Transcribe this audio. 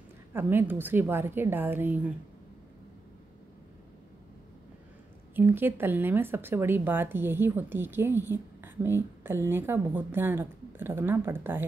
अब मैं दूसरी बार के डाल रही हूँ। इनके तलने में सबसे बड़ी बात यही होती है कि हमें तलने का बहुत ध्यान रखना पड़ता है।